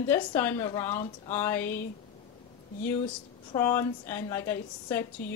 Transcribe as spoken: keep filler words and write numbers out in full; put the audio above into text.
This time around I used prawns, and like I said to you.